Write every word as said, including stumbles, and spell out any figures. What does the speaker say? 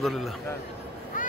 لله.